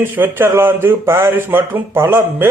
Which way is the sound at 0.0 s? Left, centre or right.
Right.